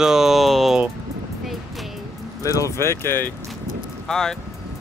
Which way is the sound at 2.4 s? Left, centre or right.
Left.